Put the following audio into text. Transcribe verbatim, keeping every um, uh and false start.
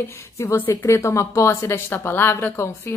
Se você crê, toma posse desta palavra, confia.